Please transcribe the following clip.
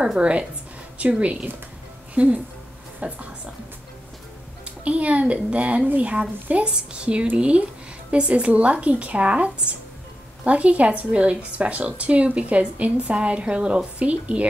Favorites to read. That's awesome. And then we have this cutie. This is Lucky Cat. Lucky Cat's really special too because inside her little feet ear